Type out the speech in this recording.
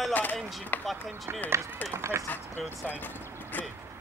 Like engineering, it's pretty impressive to build something big.